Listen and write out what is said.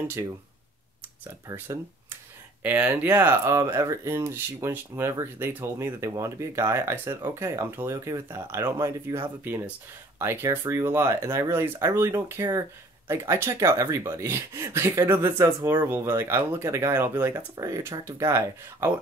Into said person. And yeah, whenever they told me that they wanted to be a guy, I said, okay, I'm totally okay with that. I don't mind if you have a penis. I care for you a lot. And I realized I really don't care. Like, I check out everybody. Like, I know that sounds horrible, but like, I will look at a guy and I'll be like, that's a very attractive guy.